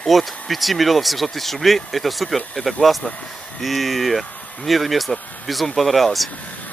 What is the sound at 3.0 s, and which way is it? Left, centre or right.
Speech, centre.